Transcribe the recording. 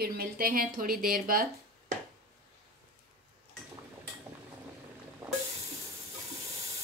फिर मिलते हैं थोड़ी देर बाद।